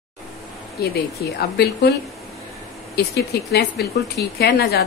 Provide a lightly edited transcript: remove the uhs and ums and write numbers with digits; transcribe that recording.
ये देखिए, अब बिल्कुल इसकी थिकनेस बिल्कुल ठीक है, ना ज्यादा।